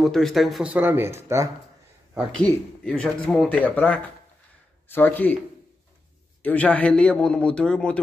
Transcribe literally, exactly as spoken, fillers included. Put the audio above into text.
O motor está em funcionamento, tá? Aqui eu já desmontei a placa, só que eu já relei a mão no motor, o motor.